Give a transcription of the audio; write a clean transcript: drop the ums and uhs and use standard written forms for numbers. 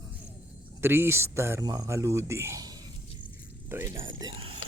3 star, mga kaludi. Try natin.